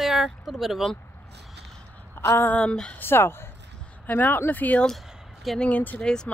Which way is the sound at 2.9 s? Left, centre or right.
Left.